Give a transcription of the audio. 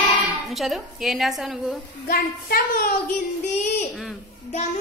నువ్వు చదువు, ఏం రాసావు నువ్వు? గంట మోగింది.